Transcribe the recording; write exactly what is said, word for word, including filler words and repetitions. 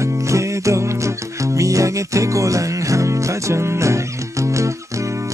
けど見上げてごらん、半端じゃない。